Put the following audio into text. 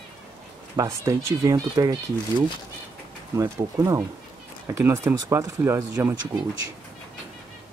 Bastante vento pega aqui, viu? Não é pouco não. Aqui nós temos 4 filhotes de diamante gold.